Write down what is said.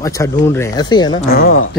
अच्छा ढूंढ रहे हैं, ऐसे ही है ना? हाँ।